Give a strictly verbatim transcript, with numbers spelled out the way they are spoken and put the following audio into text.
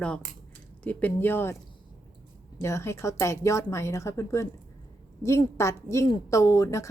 ดอก ที่เป็นยอด เดี๋ยวให้เขาแตกยอดใหม่นะคะเพื่อนๆ ยิ่งตัดยิ่งโตนะคะ